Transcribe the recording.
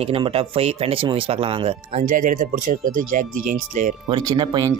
இன்னைக்கு நம்ம top 5 fantasy movies பார்க்கலாம் வாங்க. அஞ்சாவது இடத்தை பிடிச்சிருக்கிறது jack the giant slayer. ஒரு சின்ன பையன்.